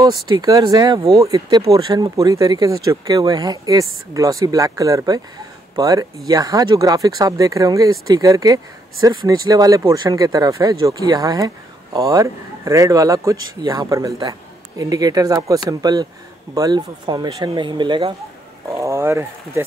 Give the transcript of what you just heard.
Stickers हैं वो इतने पोर्शन में पूरी तरीके से चिपके हुए हैं इस glossy black colour पे, पर यहाँ जो ग्राफिक्स आप देख रहे होंगे इस स्टिकर के सिर्फ निचले वाले पोर्शन के तरफ है जो कि यहाँ है, और रेड वाला कुछ यहाँ पर मिलता है। इंडिकेटर्स आपको simple bulb formation में ही मिलेगा। और जैसे